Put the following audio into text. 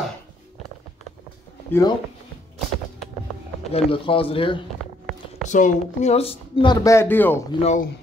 You know, got in the closet here. So, you know, it's not a bad deal, you know.